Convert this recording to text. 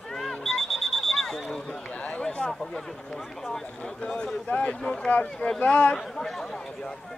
Daj mu kartkę, dać!